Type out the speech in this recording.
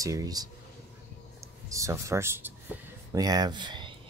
Series. So first we have